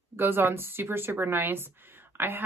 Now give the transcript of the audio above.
Goes on super, super nice.